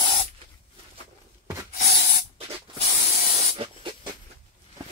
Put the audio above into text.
(no speech)